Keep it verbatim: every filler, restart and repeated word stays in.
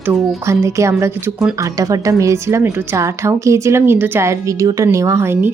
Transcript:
তো ওখান থেকে আমরা কিছুক্ষণ আড্ডা ফাড্ডা মেরেছিলাম, একটু চা ঠাও খেয়েছিলাম, কিন্তু চায়ের ভিডিওটা নেওয়া হয়নি।